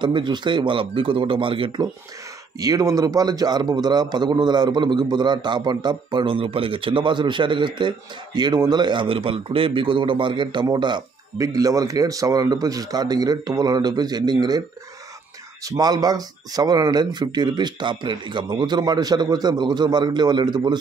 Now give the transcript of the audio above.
మొత్తం మీద చూస్తే ఇవాళ బి కొత్తకోట మార్కెట్లో 700 రూపాయల నుంచి ఆరంభ ధర, 1150 రూపాయలు ముగింపు ధర, top and top 1200 రూపాయలు. ఇక చిన్న బాక్సుల విషయానికి వస్తే 750 రూపాయలు. Today B Kothakonda market tomato big level rate 700 rupees starting rate, 1200 rupees ending rate. Small box 750 rupees top rate. ఇక మొలకలచెరువు మార్కెట్ విషయానికి వస్తే మొలకలచెరువు మార్కెట్లో వాళ్ళు రెండు.